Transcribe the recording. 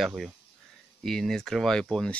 І не відкриваю повністю.